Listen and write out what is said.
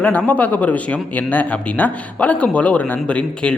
நம்ம பார்க்க போகிற விஷயம் என்ன அப்படின்னா, வழக்கம் போல் ஒரு நண்பரின் கேள்வி.